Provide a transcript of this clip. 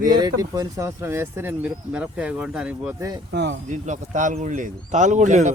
Variety పోయిన సంవత్సరం వేస్తే నేను మిరపకాయ కొనడానికి పోతే దీంట్లో ఒక తాలు కూడా లేదు. తాలు కూడా లేదు.